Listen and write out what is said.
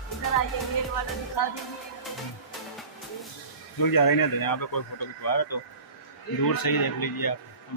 इधर आइए, ये वाला दिखा दीजिए। रुक जाए नहीं तो यहाँ पे कोई फोटो खिंचवा रहा है तो दूर से ही देख लीजिए आप।